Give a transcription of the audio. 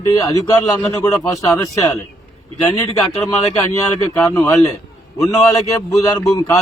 అధికారులందరినీ కూడా first arrest చేయాలి. వీటన్నిటికీ అక్రమాలకి అన్యాయాలకి కారణం వాళ్లే. ఉన్న వాళ్ళకే భూదాన భూమి కాదు.